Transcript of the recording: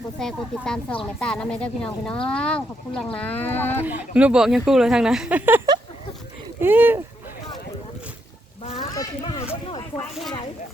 กดแชร์กดติดตามช่องแม่ตานำเลยเด้อพี่น้องพี่น้องขอบคุณล่วงหน้า หนูบอกยังคู่เลยทางนั้น บ้าก็สิมาให้เด็กน้อยขวดที่ไหน